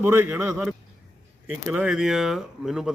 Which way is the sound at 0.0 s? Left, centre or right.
Centre.